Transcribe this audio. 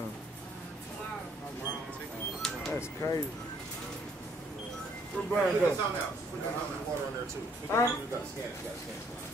Tomorrow. That's crazy. Where Brian go? Put this on out. Put this water on there too. Huh? You gotta scan it. You gotta scan it.